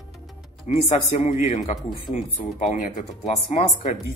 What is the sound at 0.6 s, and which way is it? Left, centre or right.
Speech, centre.